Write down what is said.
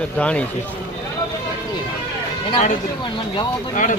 ધાણી છે. એના પૂછ્યું પણ મને જવાબ જ.